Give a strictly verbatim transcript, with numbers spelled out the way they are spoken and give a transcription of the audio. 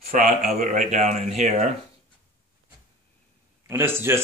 front of it right down in here. And this is just